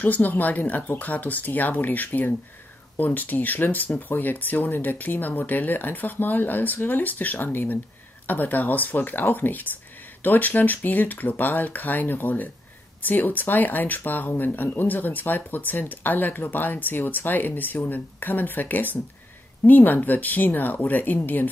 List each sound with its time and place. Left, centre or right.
0.0 s speech: left